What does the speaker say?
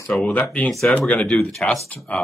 So with that being said, we're going to do the test.